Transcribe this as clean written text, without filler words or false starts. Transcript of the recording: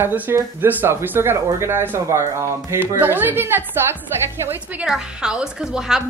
Have this here. This stuff, we still got to organize some of our papers. The only thing that sucks is I can't wait till we get our house because we'll have